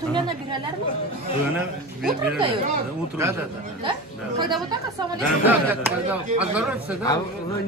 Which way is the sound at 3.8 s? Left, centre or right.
Centre.